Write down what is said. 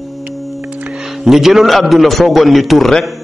Ñu jëloon àdduna foogoon ni tur rekk.